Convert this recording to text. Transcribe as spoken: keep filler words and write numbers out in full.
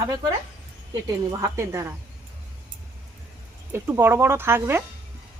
ভাবে করে কেটে নেব হাতের দ্বারা, একটু বড় বড় থাকবে।